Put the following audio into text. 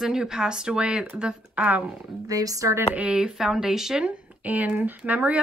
Who passed away, they've started a foundation in memory.